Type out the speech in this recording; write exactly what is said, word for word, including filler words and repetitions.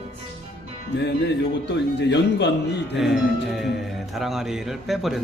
네네, 요것도 이제 연관이 되는 예, 예, 달항아리를 빼버렸.